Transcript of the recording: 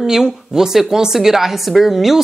1000, você conseguirá receber 1000